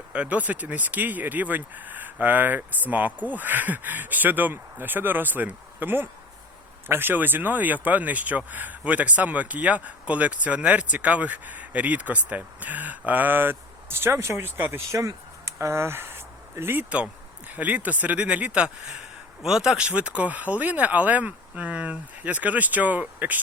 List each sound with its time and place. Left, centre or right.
0.1 s speech: centre
17.5 s speech: centre